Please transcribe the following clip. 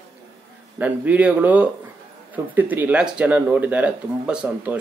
ನನ್ನ ವಿಡಿಯೋಗಳು 53 lakhs ಜನ ನೋಡಿದ್ದಾರೆ, ತುಂಬ ಸಂತೋಷ.